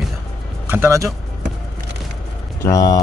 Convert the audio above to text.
간단하죠? 자,